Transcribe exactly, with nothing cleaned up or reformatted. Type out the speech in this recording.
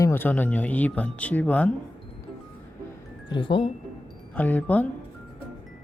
뭐 저는요 이 번, 칠 번, 그리고 팔 번,